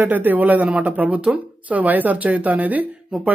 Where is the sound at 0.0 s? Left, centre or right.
Right.